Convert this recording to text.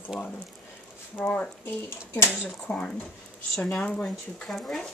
Water for 8 ears of corn. So now I'm going to cover it.